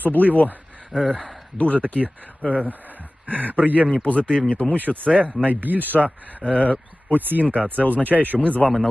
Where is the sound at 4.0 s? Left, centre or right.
Left.